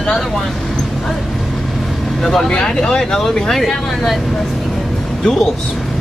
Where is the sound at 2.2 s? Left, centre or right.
Centre.